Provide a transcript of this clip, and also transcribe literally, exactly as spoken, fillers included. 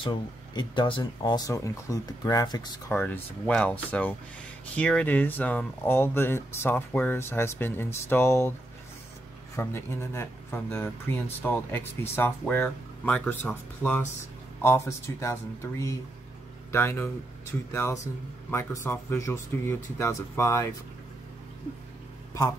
So it doesn't also include the graphics card as well. So here it is. Um, all the softwares has been installed from the internet, from the pre-installed X P software, Microsoft Plus, Office two thousand three, Dino two thousand, Microsoft Visual Studio two thousand five, Pop.